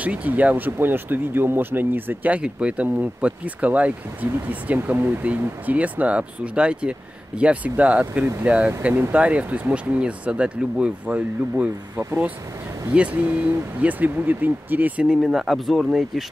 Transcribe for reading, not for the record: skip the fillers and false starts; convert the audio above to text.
Я уже понял, что видео можно не затягивать, поэтому подписка, лайк, делитесь с тем, кому это интересно, обсуждайте. Я всегда открыт для комментариев, то есть можете мне задать любой вопрос. Если будет интересен именно обзор на эти